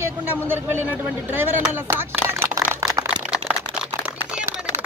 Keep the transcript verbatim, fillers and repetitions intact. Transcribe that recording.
లేకుండా ముందరకు వెళ్ళినటువంటి డ్రైవర్ అన్నల సాక్షిగా చెప్తున్నా. విజయం మనది.